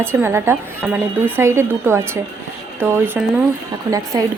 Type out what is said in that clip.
আছে মেলাটা, মানে দুই সাইডে দুটো আছে, তো ওই জন্য এখন এক সাইড।